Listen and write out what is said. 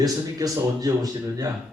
예수님께서 언제 오시느냐?